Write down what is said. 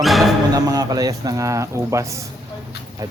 Pamitas muna mga kalayas ng ubas. At